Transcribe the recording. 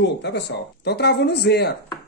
Jogo, tá, pessoal? Então travou no zero.